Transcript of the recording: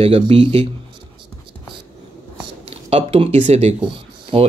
जाएगा BA। अब तुम इसे देखो और।